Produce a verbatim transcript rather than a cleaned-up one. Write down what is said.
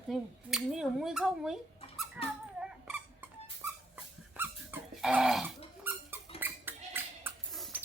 তুমি মুই খাও মুই।